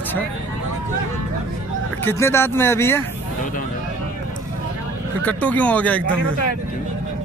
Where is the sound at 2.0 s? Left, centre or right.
Centre.